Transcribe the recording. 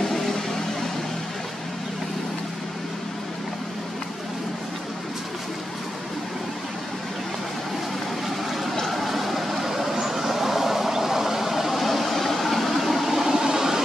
(no speech)